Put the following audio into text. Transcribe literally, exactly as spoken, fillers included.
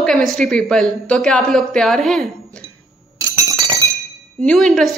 Chemistry people, तो क्या आप लोग तैयार हैं? New interesting.